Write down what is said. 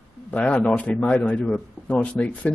They are nicely made and they do a nice neat finish.